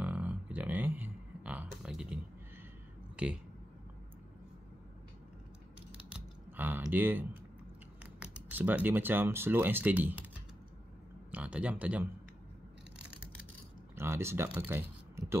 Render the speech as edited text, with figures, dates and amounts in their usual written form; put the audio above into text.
Kejap eh. Bagi dia ni. Okey. Dia sebab dia macam slow and steady. Tajam, tajam. Dia sedap pakai. Untuk